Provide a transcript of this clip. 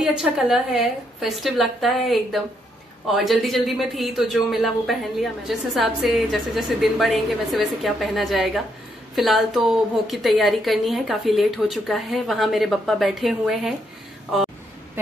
अच्छा कलर है, फेस्टिव लगता है एकदम। और जल्दी जल्दी में थी तो जो मिला वो पहन लिया मैं। जिस हिसाब से जैसे जैसे दिन बढ़ेंगे वैसे वैसे क्या पहना जाएगा। फिलहाल तो भोग की तैयारी करनी है, काफ़ी लेट हो चुका है। वहाँ मेरे बप्पा बैठे हुए हैं और।